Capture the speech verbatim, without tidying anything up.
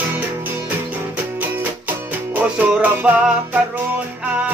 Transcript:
Uso ra ba karon?